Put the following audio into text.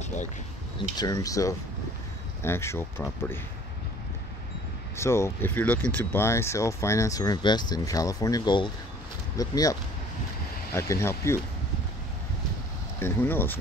Like in terms of actual property. So if you're looking to buy, sell, finance, or invest in California gold, look me up. I can help you. And who knows,